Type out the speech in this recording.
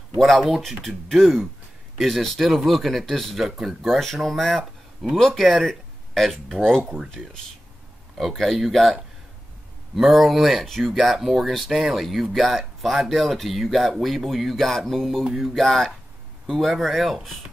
What I want you to do is, instead of looking at this as a congressional map, look at it as brokerages. Okay, you got Merrill Lynch, you got Morgan Stanley, you've got Fidelity, you got Webull, you got Moomoo, you got whoever else.